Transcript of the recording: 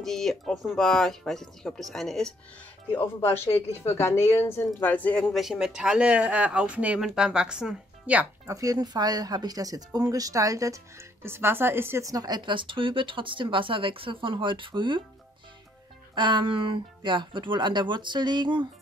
Die offenbar, ich weiß jetzt nicht, ob das eine ist, die offenbar schädlich für Garnelen sind, weil sie irgendwelche Metalle aufnehmen beim Wachsen. Ja, auf jeden Fall habe ich das jetzt umgestaltet. Das Wasser ist jetzt noch etwas trübe, trotz dem Wasserwechsel von heute früh. Ja, wird wohl an der Wurzel liegen.